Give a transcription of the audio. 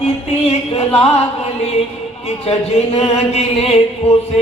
कितीक लागली तिच्या जिनगिले खोसे.